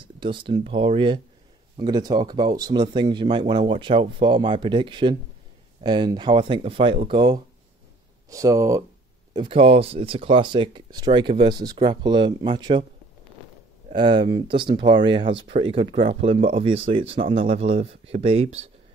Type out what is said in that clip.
Dustin Poirer. I'm going to talk about some of the things you might want to watch out for, my prediction, and how I think the fight will go. So, of course, it's a classic striker versus grappler matchup. Dustin Poirier has pretty good grappling, but obviously it's not on the level of Khabib's.